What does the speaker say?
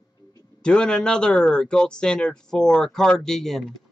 Doing another gold standard for Card Deegan.